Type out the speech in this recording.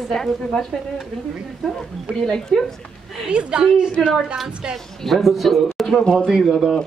That would be much better. Will you do so? Would you like to? Please dance. Please do not dance step. मैं बस सच में बहुत ही ज़्यादा।